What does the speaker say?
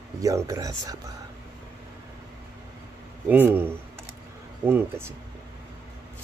Young grasshopper. Un kasi.